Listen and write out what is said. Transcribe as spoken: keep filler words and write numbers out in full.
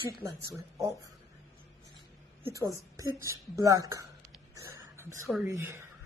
Street lights were off. It was pitch black. I'm sorry.